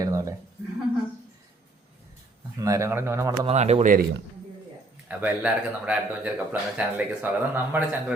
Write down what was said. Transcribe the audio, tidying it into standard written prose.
അല്ലേ? അന്നേരം കൂടെ ന്യൂനമർദ്ദം വന്നാൽ അടിപൊളിയായിരിക്കും. അപ്പോൾ എല്ലാവർക്കും നമ്മുടെ അഡ്വഞ്ചർ കപ്പിൾ എന്ന ചാനലിലേക്ക് സ്വാഗതം. നമ്മുടെ ചാനൽ.